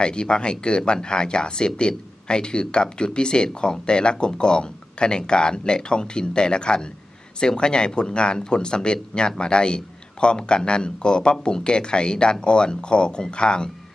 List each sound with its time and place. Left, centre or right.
0.0 s speech: left